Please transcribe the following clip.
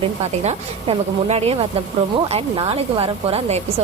அப்படின்னு பார்த்தீங்கன்னா, நமக்கு முன்னாடியே வந்த ப்ரோமோ அண்ட் நாளைக்கு வரப்போகிற அந்த எபிசோட்.